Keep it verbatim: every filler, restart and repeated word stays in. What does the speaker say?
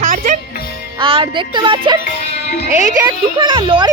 Sergeant. আর দেখতে পাচ্ছেন এই যে দুখানা লরি।